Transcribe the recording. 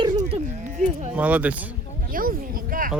Так бегает. Молодець. Я уверен.